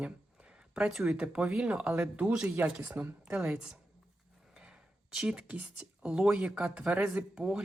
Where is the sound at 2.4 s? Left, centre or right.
Right.